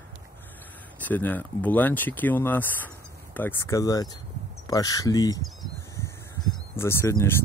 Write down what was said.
Сегодня буланчики у нас, так сказать, пошли. За сегодняшний.